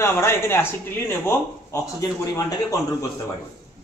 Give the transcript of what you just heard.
আমরা এখানে অ্যাসিটিলিন এবং অক্সিজেন পরিমাণটাকে কন্ট্রোল করতে পারি।